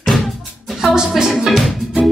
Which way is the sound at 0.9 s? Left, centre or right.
Centre.